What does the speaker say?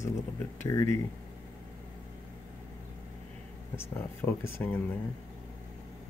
A little bit dirty. It's not focusing in there.